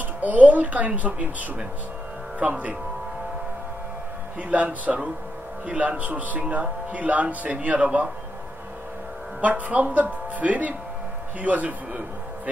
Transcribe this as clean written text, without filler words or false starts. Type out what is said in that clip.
All kinds of instruments from them. He learned Sarod, he learned Sursingar, he learned Senia Rabab. But from the very, he was a